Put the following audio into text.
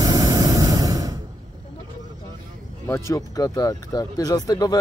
Maciupka, tak, tak. Pierzastego.